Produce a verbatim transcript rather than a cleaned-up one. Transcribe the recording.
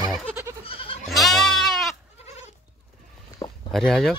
अरे आ जाओ।